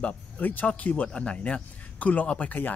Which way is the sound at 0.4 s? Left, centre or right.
Left.